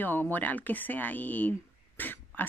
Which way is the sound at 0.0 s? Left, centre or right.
Left.